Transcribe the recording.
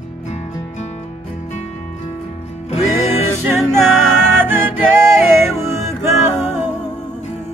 Wish another day would come.